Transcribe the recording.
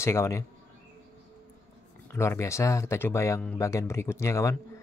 Kawan ya. Luar biasa. Kita coba yang bagian berikutnya kawan.